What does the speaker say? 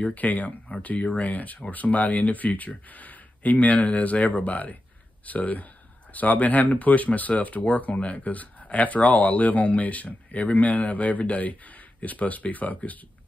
Your camp or to your ranch or somebody in the future. He meant it as everybody. So I've been having to push myself to work on that because after all, I live on mission. Every minute of every day is supposed to be focused.